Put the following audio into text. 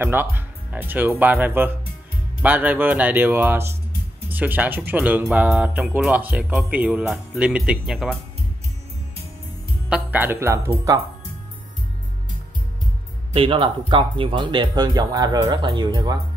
Em nó sở hữu ba driver. Ba driver này đều sự sản xuất số lượng và trong của loa sẽ có ký hiệu là limited nha các bác. Tất cả được làm thủ công. Tuy nó làm thủ công nhưng vẫn đẹp hơn dòng AR rất là nhiều nha các bác.